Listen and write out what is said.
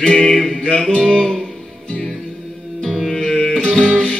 В головке.